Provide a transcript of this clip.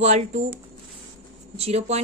To 0.